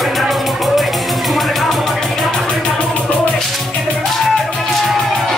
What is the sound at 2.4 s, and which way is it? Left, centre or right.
Music, centre.